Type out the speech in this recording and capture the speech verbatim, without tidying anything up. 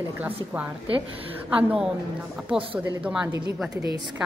Le classi quarte hanno posto delle domande in lingua tedesca.